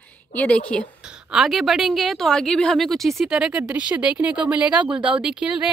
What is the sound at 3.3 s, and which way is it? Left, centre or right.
Speech, right.